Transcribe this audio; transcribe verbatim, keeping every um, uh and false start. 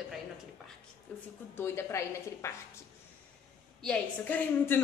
Pra ir naquele parque. Eu fico doida pra ir naquele parque. E é isso, eu quero ir muito.